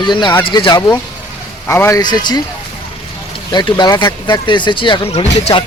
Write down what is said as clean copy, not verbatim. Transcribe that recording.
ওই জন্য আজকে যাব, আবার এসেছি, তাই একটু বেলা থাকতে থাকতে এসেছি। এখন ঘড়িতে 4।